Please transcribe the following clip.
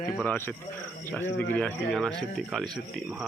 பராசக்தி சக்தி கிரியாசக்தி ஞானாசக்தி காளிசக்தி மகா.